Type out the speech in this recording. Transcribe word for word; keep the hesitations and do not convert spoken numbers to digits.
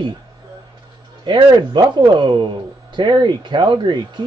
Aaron, Buffalo. Terry, Calgary. Keith.